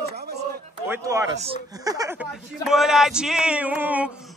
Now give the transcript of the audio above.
8 horas. Molhadinho.